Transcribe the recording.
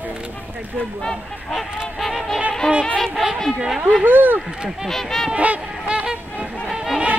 At Goodwill. Where are you going, girl? Woohoo!